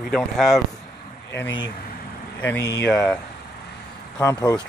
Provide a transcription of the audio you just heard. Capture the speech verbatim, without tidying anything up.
We don't have any, any uh, compost.